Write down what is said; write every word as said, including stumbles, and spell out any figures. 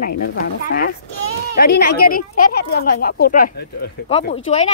Này nó vào nó phá. Rồi đi này kia đi, hết hết đường rồi, ngõ cụt rồi. Có bụi chuối này.